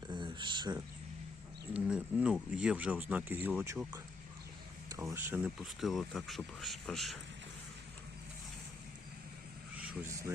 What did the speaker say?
Ще не, ну, є вже ознаки гілочок, але ще не пустило так, щоб аж щось.